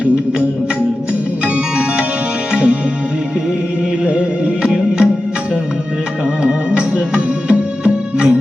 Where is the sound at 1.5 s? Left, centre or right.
Centre.